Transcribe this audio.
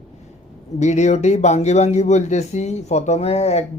ভিডিওটি বাঙ্গি বাঙ্গি বলতেছি। প্রথমে এক।